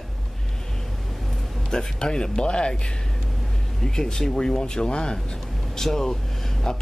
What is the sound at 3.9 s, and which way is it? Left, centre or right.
Speech, centre.